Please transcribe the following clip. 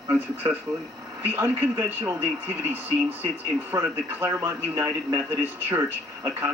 Unsuccessfully. The unconventional nativity scene sits in front of the Claremont United Methodist Church, a